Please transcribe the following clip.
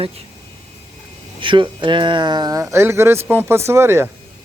Şu el gres pompası var ya.